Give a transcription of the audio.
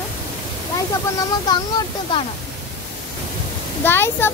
Guys, അപ്പൊ നമുക്ക് അങ്ങോട്ട് കാണാം ഗായ്സ്.